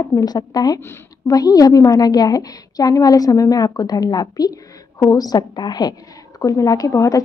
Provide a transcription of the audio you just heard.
मिल सकता है। वहीं यह भी माना गया है कि आने वाले समय में आपको धन लाभ भी हो सकता है। कुल मिला के बहुत।